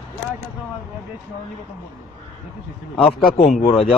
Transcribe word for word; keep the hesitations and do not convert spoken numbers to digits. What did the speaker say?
Я сейчас вам объясню, он не в этом городе. Запиши, Сережа. А в каком городе?